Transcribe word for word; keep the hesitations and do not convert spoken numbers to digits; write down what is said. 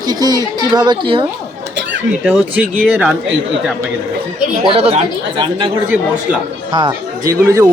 কি কি কিভাবে কি হয়? এটা হচ্ছে গিয়ে রান- এই- এটা আপনাকে দেখাচ্ছি। ওটা তো রান- রান্নাঘরে যে মশলা, হ্যাঁ, যেগুলো যে।